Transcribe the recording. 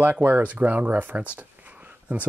Black wire is ground referenced, and so